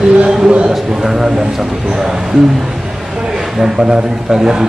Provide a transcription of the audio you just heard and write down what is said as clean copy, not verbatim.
12 desa dan 1 kelurahan. Dan pada hari ini kita lihat di